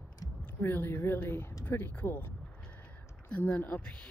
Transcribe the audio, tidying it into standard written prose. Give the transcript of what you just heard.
Really, really pretty cool. And then up